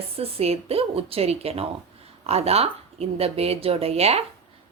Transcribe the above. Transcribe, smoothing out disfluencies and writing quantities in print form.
S சேர்த்து உச்சரிக்கணும். அதான் இந்த பேஜோடைய.